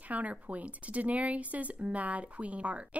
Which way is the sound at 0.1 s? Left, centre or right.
Right.